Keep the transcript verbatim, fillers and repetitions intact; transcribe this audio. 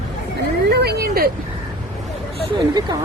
നല്ല ഭംഗിയുണ്ട്. ശ്ശോ, എനിക്ക്.